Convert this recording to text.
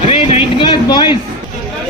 అరే, ninth class boys.